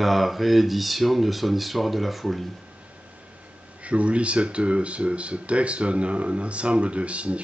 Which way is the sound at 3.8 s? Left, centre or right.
Right.